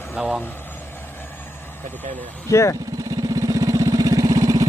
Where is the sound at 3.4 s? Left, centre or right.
Right.